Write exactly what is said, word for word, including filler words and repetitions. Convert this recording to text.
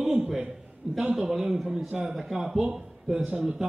Comunque, intanto volevo incominciare da capo per salutare.